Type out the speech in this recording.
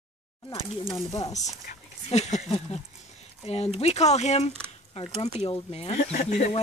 I'm not getting on the bus. And we call him our grumpy old man. You know why?